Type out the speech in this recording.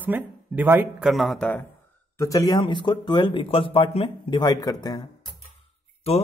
में डिवाइड करना होता है। तो चलिए हम इसको 12 इक्वल्स पार्ट में डिवाइड करते हैं। तो।